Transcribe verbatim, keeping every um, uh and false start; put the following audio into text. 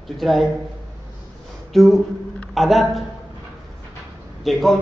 To try to adapt the